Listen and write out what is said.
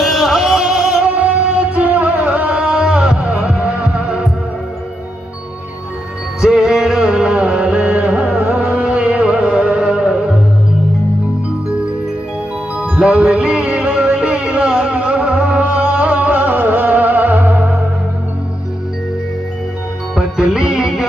चेहरो लाल होयवा, lovely lovely लागो, पतली।